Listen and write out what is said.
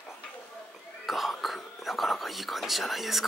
画伯、なかなかいい感じじゃないですか。